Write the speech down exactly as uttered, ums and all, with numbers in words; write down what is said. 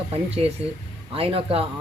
పనిచేసి ఆయన యొక్క.